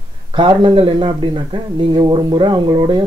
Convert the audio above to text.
காரணங்கள் என்ன அப்படின்னாக்கா, நீங்கள் ஒரு முறை அவங்களுடைய